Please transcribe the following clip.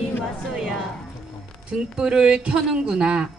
왔어야. 등불을 켜는구나.